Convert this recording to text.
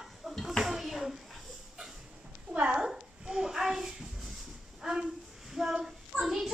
Of course, you. Well, oh, well, you need to.